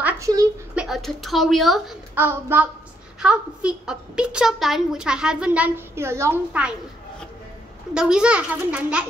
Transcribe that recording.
Actually make a tutorial about how to feed a pitcher plant, which I haven't done in a long time. The reason I haven't done that